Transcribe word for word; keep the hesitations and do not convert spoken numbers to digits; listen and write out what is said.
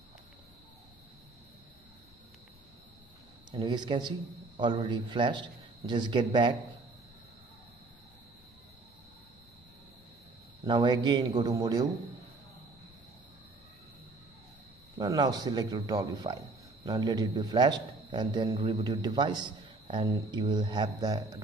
And you guys can see already flashed. Just get back. Now again go to module and now select your Dolby file. Now let it be flashed and then reboot your device, and you will have the